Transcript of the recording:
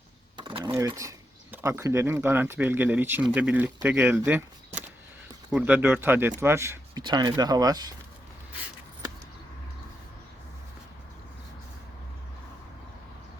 Yani evet, akülerin garanti belgeleri içinde birlikte geldi. Burada 4 adet var. Bir tane daha var.